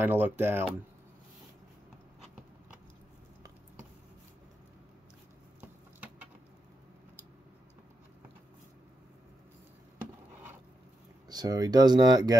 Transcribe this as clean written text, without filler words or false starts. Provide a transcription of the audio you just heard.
To look down. So he does not get